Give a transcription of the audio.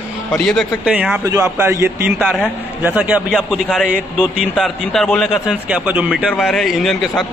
और ये देख सकते हैं यहाँ पे जो आपका ये 3 तार है, जैसा कि अभी आपको दिखा रहे हैं 1 2 3 तार। 3 तार बोलने का सेंस कि आपका जो मीटर वायर है इंजन के साथ।